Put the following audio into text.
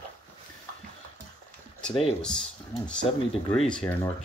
Today it was 70 degrees here in North